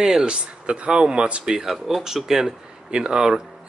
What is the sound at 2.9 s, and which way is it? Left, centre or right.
Speech, centre.